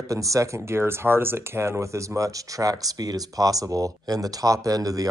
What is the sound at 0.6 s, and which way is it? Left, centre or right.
Speech, right.